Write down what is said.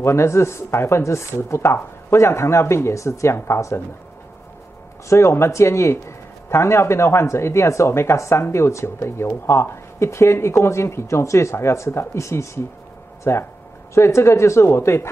可能是10%不到。我想糖尿病也是这样发生的，所以我们建议糖尿病的患者一定要吃 Omega 3、6、9的油哈，一天1公斤体重最少要吃到1 cc，这样。所以这个就是我对。